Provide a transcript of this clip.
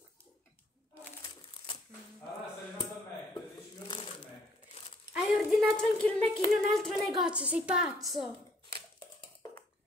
Allora, sta arrivando al Mac, 10 minuti per Mac. Hai ordinato anche il Mac in un altro negozio, sei pazzo!